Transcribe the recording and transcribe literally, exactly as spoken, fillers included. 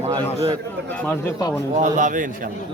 মাস দুয়েক পাবো না। যাবে ইনশাল্লাহ।